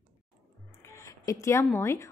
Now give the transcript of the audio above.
এতিয়া মই।